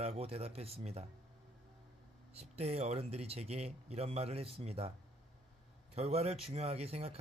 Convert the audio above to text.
라고 대답했습니다. 10대의 어른들이 제게 이런 말을 했습니다. 결과를 중요하게 생각하지.